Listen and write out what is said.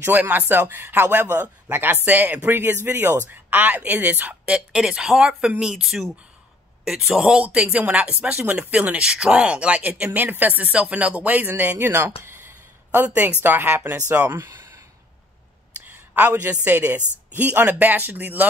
Enjoy myself. However, like I said in previous videos, it is hard for me to hold things in especially when the feeling is strong. Like it manifests itself in other ways, and then, you know, other things start happening. So I would just say this. He unabashedly loves